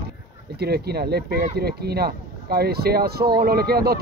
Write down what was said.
El tiro de esquina, le pega el tiro de esquina, cabecea solo, le quedan dos.